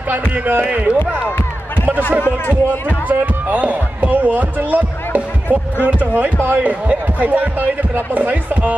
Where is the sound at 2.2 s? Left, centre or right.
Left.